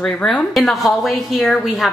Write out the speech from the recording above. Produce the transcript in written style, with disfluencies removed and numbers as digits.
Room. In the hallway here, we have